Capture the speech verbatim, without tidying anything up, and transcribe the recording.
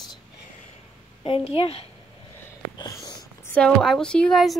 And yeah. So I will see you guys.